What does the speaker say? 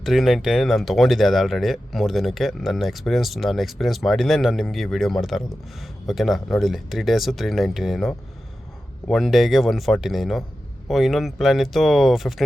399 ನಾನು ತೊಗೊಂಡಿದ್ದೆ ಅದು ಆಲ್ರೆಡಿ 3 ದಿನಕ್ಕೆ. ನಾನು ಎಕ್ಸ್ಪೀರಿಯನ್ಸ್ ಮಾಡಿನೇ ನಾನು ನಿಮಗೆ ಈ ವಿಡಿಯೋ ಮಾಡ್ತಾ ಇರೋದು, ಓಕೆನಾ? ನೋಡಿಲ್ಲಿ, 3 ಡೇಸು 399, ಒನ್ ಡೇಗೆ 149. ಓ, ಇನ್ನೊಂದು ಪ್ಲ್ಯಾನ್ ಇತ್ತು 15.